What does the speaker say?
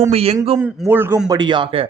பூமி எங்கும் மூழ்கும்படியாக.